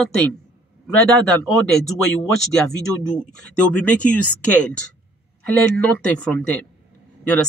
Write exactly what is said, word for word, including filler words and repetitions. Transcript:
Nothing. Rather than all they do when you watch their video, you they will be making you scared. I learn nothing from them. You understand?